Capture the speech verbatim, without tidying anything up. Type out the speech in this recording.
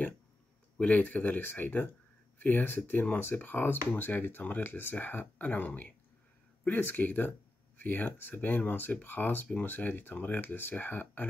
ولاية كذلك سعيدة فيها ستين منصب خاص بمساعدي التمريض للصحة العمومية. ولاية سكيكدة فيها سبعين منصب خاص بمساعدي التمريض للصحة.